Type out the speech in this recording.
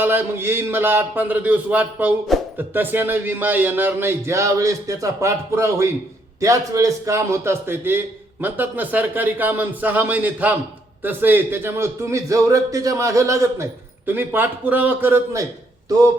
आलाय, मग येईन मला 8-15 दिवस वाट पाहू, तर तशानं विमा येणार नाही. ज्या वेळेस त्याचा पाठपुरावा होईल त्याच वेळेस काम होत असतंय. ते म्हणतात ना सरकारी काम 6 महिने थांब, तसं आहे. त्याच्यामुळे तुम्ही जवरत त्याच्या मागं लागत नाही, तुम्ही पाठपुरावा करत नाही, तो.